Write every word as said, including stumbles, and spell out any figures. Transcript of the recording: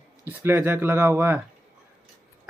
Display Jack लगा हुआ है।